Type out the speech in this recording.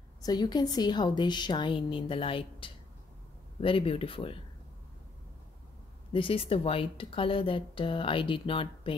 So you can see how they shine in the light. Very beautiful. This is the white color that I did not paint.